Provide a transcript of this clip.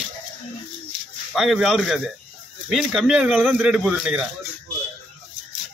வாங்குறதுக்கு ஆள் இருக்காது. மீன் கம்மியாக இருக்கிறனால தான் இந்த ரேட்டு போகுதுன்னு நினைக்கிறேன்.